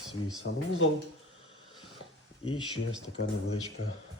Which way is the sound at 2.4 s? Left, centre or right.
Centre.